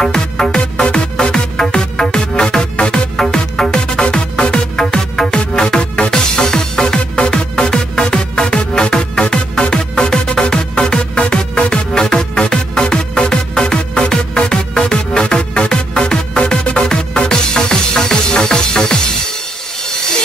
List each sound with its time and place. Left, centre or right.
0.0 s music: centre